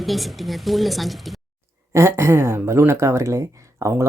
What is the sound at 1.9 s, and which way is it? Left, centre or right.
Speech, right.